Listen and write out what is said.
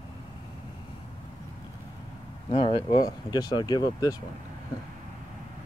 Alright, well, I guess I'll give up this one.